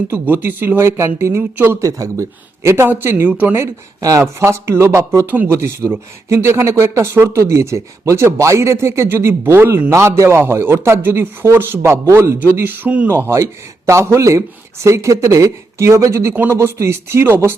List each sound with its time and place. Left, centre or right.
0.1 s speech: right
1.9 s speech: right
2.6 s speech: right
4.2 s speech: right